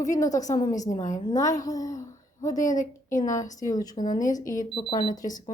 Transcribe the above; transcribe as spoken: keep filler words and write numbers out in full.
Відповідно, так само ми знімаємо на годинник і на стрілочку на низ, і буквально три секунди.